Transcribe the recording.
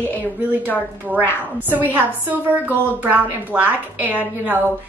A really dark brown. So we have silver, gold, brown, and black, and you know,